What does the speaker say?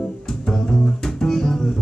(no speech)